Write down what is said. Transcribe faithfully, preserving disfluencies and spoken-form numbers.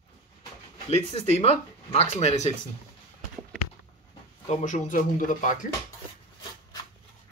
Letztes Thema, Maxeln einsetzen. Da haben wir schon unser hunderter Backel.